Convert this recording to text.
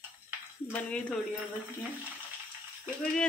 बन गई थोड़ी और बच रही है, क्योंकि।